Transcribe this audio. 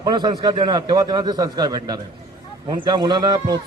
आपण संस्कार देणार तेव्हा त्यांना ते संस्कार भेटणार आहे. म्हणून त्या मुलांना प्रोत्साहन.